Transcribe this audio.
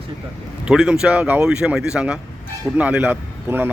थोडी तुमच्या गावाविषयी माहिती सांगा, कुठून आलेला आहात, पूर्ण नाव.